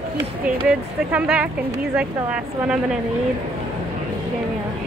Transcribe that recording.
Keith Davids to come back, and he's like the last one I'm gonna need. Give me a